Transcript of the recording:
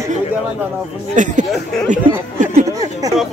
Jamani wanafunzi.